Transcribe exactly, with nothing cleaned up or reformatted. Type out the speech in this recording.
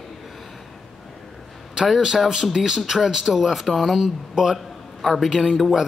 Tires have some decent tread still left on them, but are beginning to weather.